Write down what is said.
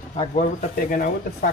Agora eu vou estar pegando a outra